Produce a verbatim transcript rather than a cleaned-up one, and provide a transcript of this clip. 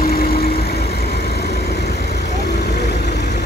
(no speech)